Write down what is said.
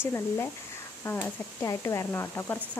നല്ല സെറ്റായിട്ട് വരണം കേട്ടോ. കുറച്ച്.